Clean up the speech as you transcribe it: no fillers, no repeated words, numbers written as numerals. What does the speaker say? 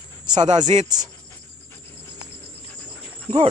Sada Sitz. Good.